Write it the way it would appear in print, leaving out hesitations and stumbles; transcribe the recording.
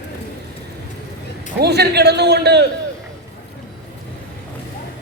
ക്രൂശിൽ കിടന്നുകൊണ്ട്.